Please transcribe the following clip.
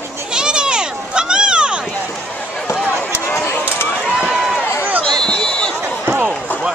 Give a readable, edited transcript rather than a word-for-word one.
Hit him! Come on! Oh, what?